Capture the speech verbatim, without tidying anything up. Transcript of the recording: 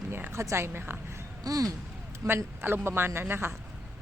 เนี้ยเข้าใจไหมคะ อืม มันอารมณ์ประมาณนั้นนะคะ